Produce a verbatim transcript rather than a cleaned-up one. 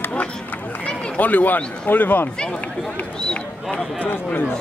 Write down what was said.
Only one. Only one.